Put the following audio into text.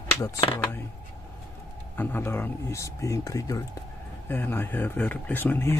That's why an alarm is being triggered. And I have a replacement here.